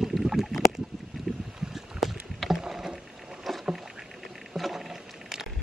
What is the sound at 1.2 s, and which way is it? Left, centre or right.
Boat, centre.